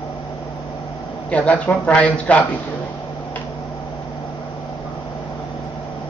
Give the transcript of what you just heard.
Yeah, that's what Brian's got me doing.